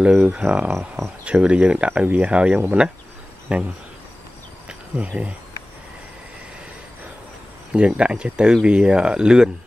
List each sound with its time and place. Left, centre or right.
0.0 s speech: right
4.6 s insect: right
7.7 s speech: centre